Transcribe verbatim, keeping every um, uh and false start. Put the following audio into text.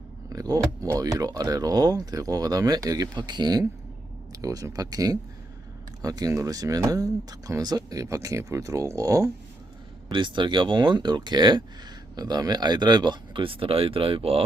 그리고 뭐 위로 아래로 되고, 그 다음에 여기 parking, 여기 보시면 parking, parking 누르시면은 탁 하면서 여기 parking에 불 들어오고, 크리스탈 기어봉은 이렇게, 그 다음에 iDriver, 크리스탈 iDriver.